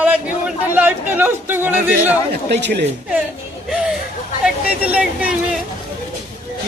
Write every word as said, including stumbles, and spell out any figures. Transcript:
সারা জীবনটা লাইফটা নষ্ট করে দিল। একটাই ছেলে? হ্যাঁ, একটাই ছেলে, একটাই মেয়ে।